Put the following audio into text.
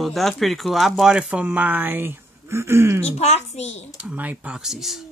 So that's pretty cool. I bought it for my epoxy. My epoxies.